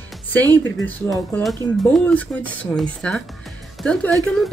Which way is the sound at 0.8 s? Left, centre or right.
Centre.